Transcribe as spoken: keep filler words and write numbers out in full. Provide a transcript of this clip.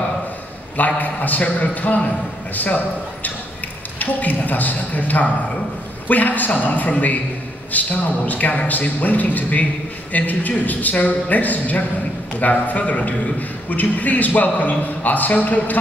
Like Ahsoka Tano herself. Talking of Ahsoka Tano, we have someone from the Star Wars galaxy waiting to be introduced. So, ladies and gentlemen, without further ado, would you please welcome Ahsoka Tano?